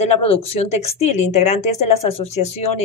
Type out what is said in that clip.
De la producción textil, integrantes de las asociaciones.